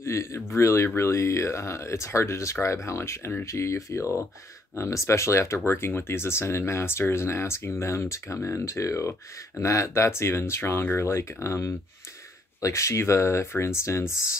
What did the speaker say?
Really, really, it's hard to describe how much energy you feel, especially after working with these ascended masters and asking them to come in too. And that's even stronger. Like Shiva, for instance.